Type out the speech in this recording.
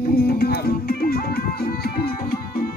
आब।